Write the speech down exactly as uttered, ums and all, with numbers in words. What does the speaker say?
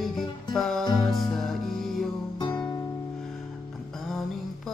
Higit pa sa iyo ang aming.